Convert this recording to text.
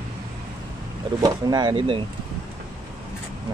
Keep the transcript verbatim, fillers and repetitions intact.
มาดูเบาะข้างหน้ากันนิดนึง